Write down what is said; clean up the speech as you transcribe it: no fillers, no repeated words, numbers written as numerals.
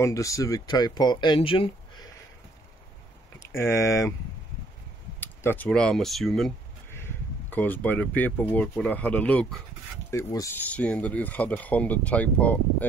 Honda Civic Type R engine. That's what I'm assuming, because by the paperwork when I had a look, it was saying that it had a Honda Type R.